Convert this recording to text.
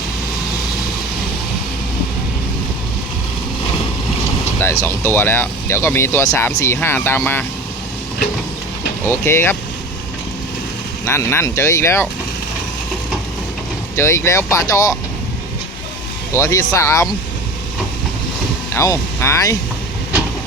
ได้2ตัวแล้ว เดี๋ยวก็มีตัว3 4 5ตามมา โอเคครับ นั่นเจออีกแล้ว เจออีกแล้วป่าจอ ตัวที่3เอาหาย